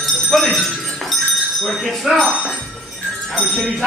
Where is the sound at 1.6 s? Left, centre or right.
Centre.